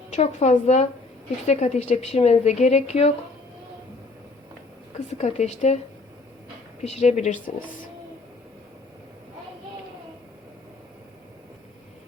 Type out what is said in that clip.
Çok fazla yüksek ateşte pişirmenize gerek yok. Kısık ateşte pişirebilirsiniz.